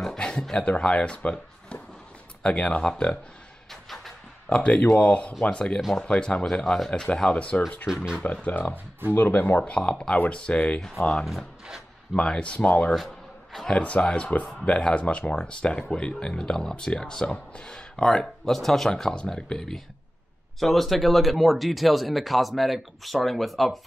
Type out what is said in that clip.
At their highest. But again, I'll have to update you all once I get more playtime with it as to how the serves treat me. But a little bit more pop, I would say, on my smaller head size with that has much more static weight in the Dunlop CX. So, all right, let's touch on cosmetic, baby. So let's take a look at more details in the cosmetic, starting with up